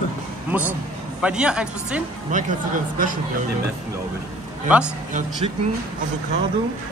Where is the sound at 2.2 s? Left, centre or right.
Right.